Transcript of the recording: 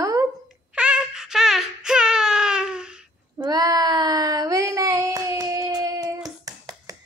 Ha, ha, ha. Wow, very nice.